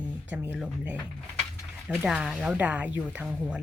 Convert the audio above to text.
จะมีลมแรง แล้วดาอยู่ทางหัว